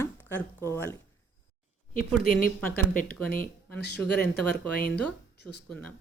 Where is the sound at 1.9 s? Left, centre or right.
Left.